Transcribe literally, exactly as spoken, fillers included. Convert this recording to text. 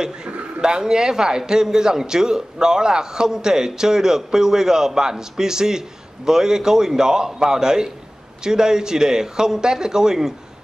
Đáng nhẽ phải thêm cái dòng chữ đó là không thể chơi được pê u bê giê bản pê xê với cái cấu hình đó vào đấy, chứ đây chỉ để không test cái cấu hình.